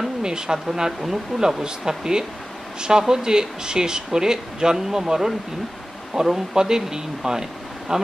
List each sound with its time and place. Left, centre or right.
0.2 s speech: right
1.6 s speech: right